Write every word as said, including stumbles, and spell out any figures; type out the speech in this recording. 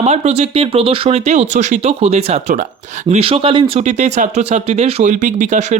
Summer প্রজেক্টের প্রদর্শনীতে উচ্ছ্বসিত খুদে ছাত্ররা। গ্রীষ্মকালীন ছুটিতে ছাত্রছাত্রীদের শৈল্পিক বিকাশের।